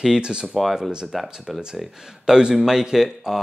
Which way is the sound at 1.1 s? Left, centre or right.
Centre.